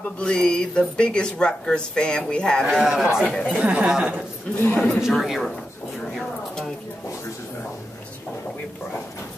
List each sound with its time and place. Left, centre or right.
0.2 s speech: centre
2.8 s a man's voice: centre
3.3 s speech: centre
3.5 s speech: right
4.6 s speech: left
5.1 s speech: centre